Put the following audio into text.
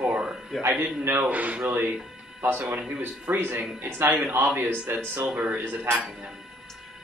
Yeah. I didn't know it was really possible when he was freezing. It's not even obvious that Silver is attacking him.